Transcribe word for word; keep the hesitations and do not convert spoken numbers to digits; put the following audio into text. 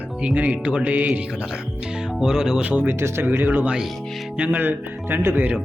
ഇങ്ങനെ ഇട്ടുകൊണ്ടേയിരിക്കുന്നത്. ഓരോ ദിവസവും വ്യത്യസ്ത വീഡിയോകളുമായി ഞങ്ങൾ രണ്ടുപേരും.